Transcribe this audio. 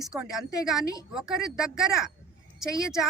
తీసుకోండి. అంతేగాని ఒకరి దగ్గర చెయ్యి.